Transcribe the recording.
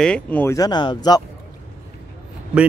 Ngồi rất là rộng. Bên.